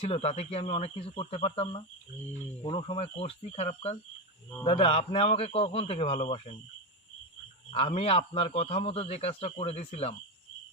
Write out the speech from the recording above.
ছিল, তাতে কি আমি অনেক কিছু করতে পারতাম না? কোনো সময় করছি খারাপ কাজ? দাদা, আপনি আমাকে কখন থেকে ভালোবাসেন? আমি আপনার কথা মতো যে কাজটা করে দিছিলাম।